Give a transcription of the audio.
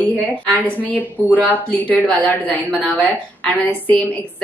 है एंड इसमें ये पूरा प्लीटेड वाला डिजाइन बना हुआ है एंड मैंने सेम।